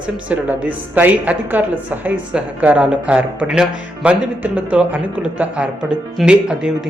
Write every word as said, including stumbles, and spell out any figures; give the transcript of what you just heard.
ప్రశంసలు లభిస్తాయి. అధికారుల సహాయ సహకారాలు ఏర్పడిన బంధుమిత్రులతో అనుకూలత ఏర్పడుతుంది. అదేవిధంగా.